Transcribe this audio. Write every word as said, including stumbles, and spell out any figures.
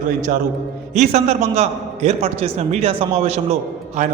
నిర్వహించారు. ఈ సందర్భంగా ఏర్పాటు చేసిన మీడియా సమావేశంలో ఆయన.